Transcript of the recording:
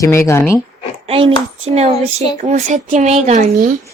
గాని, ఆయన ఇచ్చిన అభిషేకము సత్యమే గాని.